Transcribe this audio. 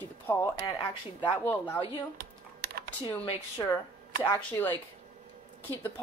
The pawl, and actually that will allow you to make sure to actually like keep the pawl.